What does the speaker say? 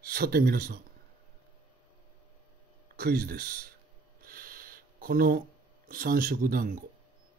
さて皆さん、クイズです。この三色団子。